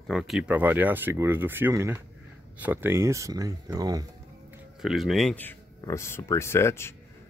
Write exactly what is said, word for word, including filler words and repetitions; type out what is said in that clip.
Então aqui, para variar as figuras do filme, né? Só tem isso, né? Então, felizmente, a Super sete.